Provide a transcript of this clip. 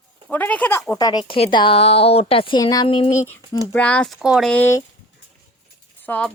ওটা রেখে দাও, ওটা রেখে দাও, ওটা সেনা মিমি ব্রাশ করে সব।